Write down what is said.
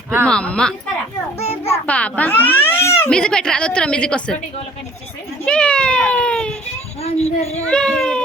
మా అమ్మ పాప మ్యూజిక్ పెట్టరు, అది వస్తురా, మ్యూజిక్ వస్తుంది.